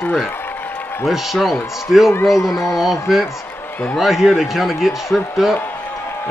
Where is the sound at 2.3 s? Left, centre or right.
Left.